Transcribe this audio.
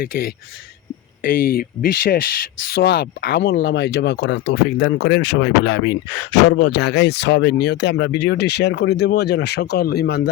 থেকে এই বিশেষ সওয়াব আমল নামায় জমা করার তৌফিক দান করেন। সবাই বলে আমিন। সর্ব জায়গায় সওয়াবের নিয়তে আমরা ভিডিওটি শেয়ার করে দেব, যেন সকল ইমানদার।